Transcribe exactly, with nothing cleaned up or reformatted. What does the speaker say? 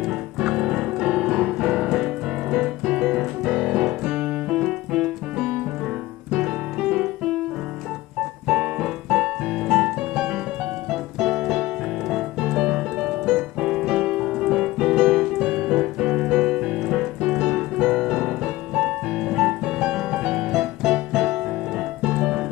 (no speech)